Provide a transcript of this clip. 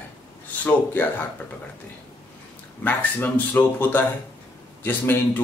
Slope के आधार पर पकड़ते हैं। मैक्सिमम स्लोप होता है जिसमें इन